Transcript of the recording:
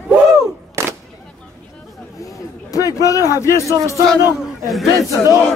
Woo! Big brother Javier Solorzano, El Vencedor.